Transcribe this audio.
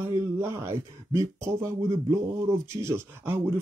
life be covered with the blood of Jesus and with the